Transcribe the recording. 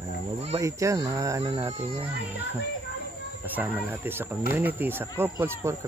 Mababait yan, mga ano natin yan. Kasama natin sa community, sa Couples for